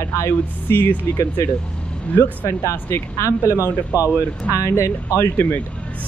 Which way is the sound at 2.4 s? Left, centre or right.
Left.